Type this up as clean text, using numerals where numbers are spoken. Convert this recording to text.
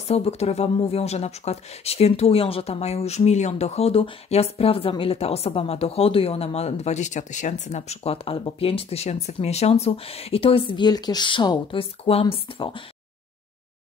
Osoby, które Wam mówią, że na przykład świętują, że tam mają już milion dochodu. Ja sprawdzam, ile ta osoba ma dochodu i ona ma 20 tysięcy na przykład albo 5 tysięcy w miesiącu i to jest wielkie show, to jest kłamstwo.